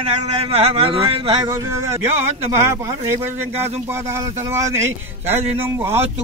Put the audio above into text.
నారదాయ నమః, మాధవాయ నమః, గౌతమాయ నమః, పాదైపంకాసం పాదాల సర్వాణి సహజినం వాస్తు.